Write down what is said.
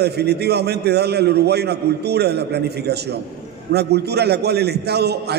Definitivamente darle al Uruguay una cultura de la planificación, una cultura en la cual el Estado